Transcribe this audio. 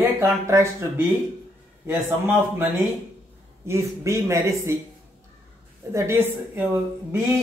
A contracts to B a sum of money if B marries C. That is, B.